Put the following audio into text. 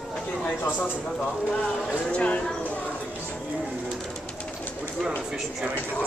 見係助手前嗰個。 We went on a fishing trip.